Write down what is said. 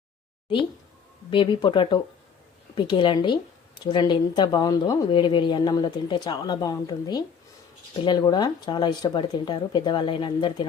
ఇది baby potato pickle అండి. చూడండి ఎంత బాగుందో. వేడి వేడి అన్నంలో తింటే చాలా బాగుంటుంది. పిల్లలు కూడా చాలా ఇష్టపడి తింటారు, పెద్దవాళ్ళైనా అందరు.